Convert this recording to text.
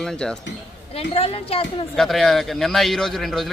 చేస్తున్నారు. 2 రోజుల నుంచి చేస్తున్నాం సార్. గత నిన్న ఈ రోజు 2 రోజులు.